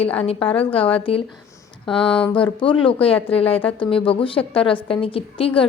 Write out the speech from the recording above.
आणि पारस गावातील भरपूर लोक यात्रेला येतात. तुम्ही बघू शकता रस्त्याने किती गर्दी.